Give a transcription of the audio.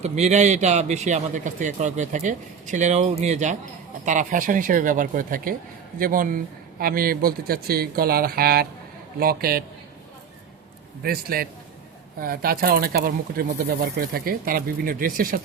তো মেয়েরাই এটা বেশি আমাদের কাছ থেকে ক্রয় করে থাকে, ছেলেরাও নিয়ে যায়, তারা ফ্যাশন হিসেবে ব্যবহার করে থাকে। যেমন আমি বলতে চাচ্ছি গলার হার, লকেট, ব্রেসলেট, তাছাড়া অনেক আবার মুকুটের মধ্যে ব্যবহার করে থাকে। তারা বিভিন্ন ড্রেসের সাথে।